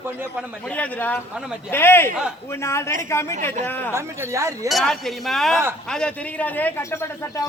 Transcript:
பண்ண மாட்டியா? முடியாதுடா. பண்ண மாட்டியா? டேய், உன்னை ஆல்ரெடி கமிட்டட்ரா. கமிட்டட் யாரு? யார் தெரியுமா? அத தெரிகிறாரே கட்டப்பட்ட சட்டை.